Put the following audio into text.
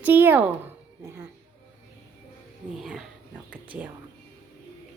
เจียวนะคะ นี่ค่ะดอกกระเจียว